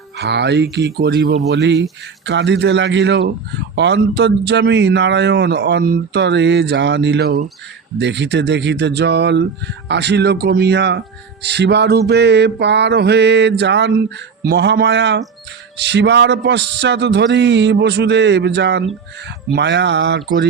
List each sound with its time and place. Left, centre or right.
0.2 s speech: right